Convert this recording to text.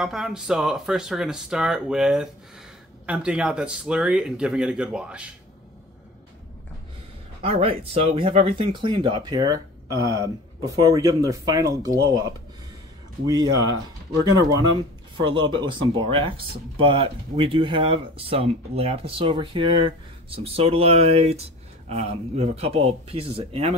Compound. So first we're going to start with emptying out that slurry and giving it a good wash. All right, so we have everything cleaned up here. Before we give them their final glow up, we're gonna run them for a little bit with some borax, but we do have some lapis over here, some sodalite. We have a couple pieces of amethyst.